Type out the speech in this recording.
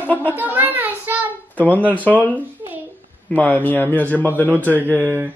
Tomando el sol. ¿Tomando el sol? Sí. Madre mía, mira, si es más de noche que...